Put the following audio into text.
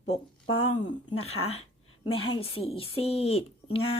ปกป้องนะคะ ไม่ให้สีซีดง่